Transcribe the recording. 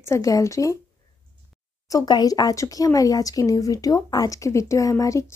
It's a gallery. तो guys आ चुकी है हमारी आज की न्यू वीडियो। आज की वीडियो है हमारी।